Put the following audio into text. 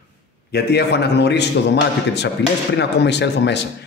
Γιατί έχω αναγνωρίσει το δωμάτιο και τις απειλές πριν ακόμα εισέλθω μέσα.